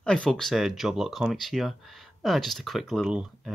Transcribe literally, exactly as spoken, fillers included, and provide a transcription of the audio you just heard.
Hi folks, uh, Joblot Comics here. Uh, just a quick little uh,